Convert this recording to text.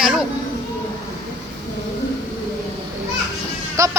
อะลูก ก็ไป